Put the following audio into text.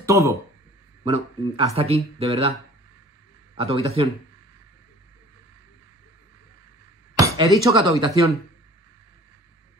Todo. Bueno, hasta aquí, de verdad. A tu habitación. He dicho que a tu habitación.